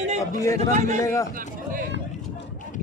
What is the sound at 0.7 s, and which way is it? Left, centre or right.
Speech, right.